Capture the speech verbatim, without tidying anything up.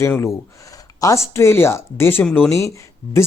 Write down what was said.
శ్రేణులు. ఆస్ట్రేలియా దేశంలోని.